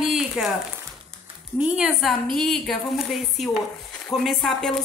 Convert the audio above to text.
Amiga, minhas amigas, vamos ver esse outro. Começar pelo